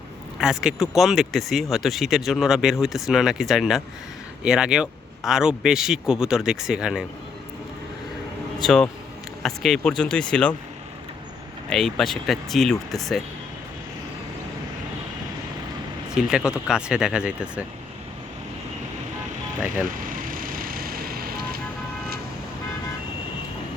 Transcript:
আজকে একটু কম দেখতেছি, হয়তো শীতের জন্য ওরা বের হইতেছে না নাকি জানি না। এর আগে আরও বেশি কবুতর দেখছি এখানে। সো আজকে এই পর্যন্তই ছিল। এই পাশে একটা চিল উঠতেছে, চিলটা কত কাছে দেখা যাইতেছে দেখেন।